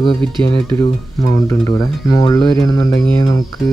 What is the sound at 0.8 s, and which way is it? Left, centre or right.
Speech, centre.